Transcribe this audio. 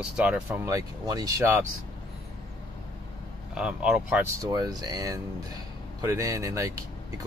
Starter from like one of these shops, auto parts stores, and put it in, and like it